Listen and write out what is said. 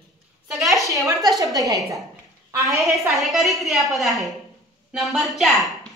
सगळ्यात शेवटचा शब्द घ्यायचा आहे. हे सहाय्यकारी क्रियापद आहे. नंबर 4.